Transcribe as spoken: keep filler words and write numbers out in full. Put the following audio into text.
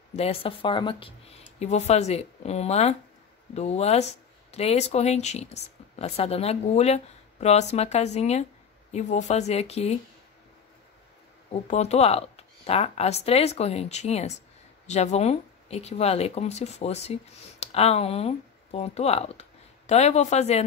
Dessa forma aqui. E vou fazer uma, duas, três correntinhas. Laçada na agulha, próxima casinha, e vou fazer aqui o ponto alto, tá? As três correntinhas já vão equivaler como se fosse a um ponto alto. Então, eu vou fazer